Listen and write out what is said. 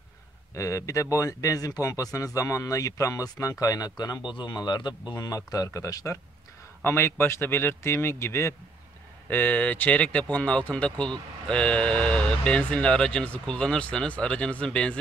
Bir de benzin pompasının zamanla yıpranmasından kaynaklanan bozulmalar da bulunmakta arkadaşlar. Ama ilk başta belirttiğim gibi çeyrek deponun altında benzinle aracınızı kullanırsanız aracınızın benzin